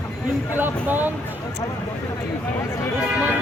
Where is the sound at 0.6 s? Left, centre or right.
Right.